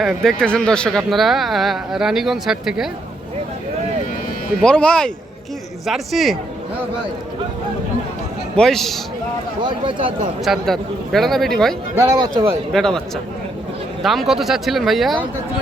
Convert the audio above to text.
দেখতেছেন দর্শক আপনারা রানীগঞ্জ হাট থেকে। বড় ভাই কি জার্সি? হ্যাঁ ভাই। বয়স? বয়স ভাই 4 দাঁত। 4 দাঁত। বেড়া না বেটি ভাই? বেড়া বাচ্চা ভাই। বেটা বাচ্চা। দাম কত চাচ্ছিলেন ভাইয়া?